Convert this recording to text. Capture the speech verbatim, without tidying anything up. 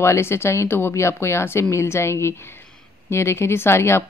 हवाले से चाहिए तो वो भी आपको यहाँ से मिल जाएंगी। ये देखें जी, सारी आप।